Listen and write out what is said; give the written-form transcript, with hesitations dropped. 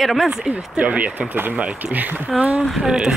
Är de ens ute? Jag vet inte, det märker vi. Ja, jag vet.